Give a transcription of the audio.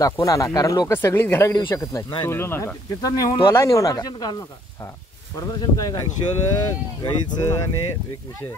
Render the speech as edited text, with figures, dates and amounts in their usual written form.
दाखवून आणा, कारण लोक सगळीच घराकडे येऊ शकत नाही. नाही. तिथं नेऊन तोला नेऊ नका. प्रदर्शन घालू नका. हा. प्रदर्शन काय घालू नका. ॲक्च्युअल गाईचं आणि एक विषय.